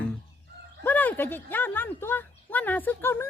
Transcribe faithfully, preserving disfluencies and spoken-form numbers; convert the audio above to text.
บ่ได้ก็ย่านนั่นตัวว่านาซื้อเก้าหนึ่ง.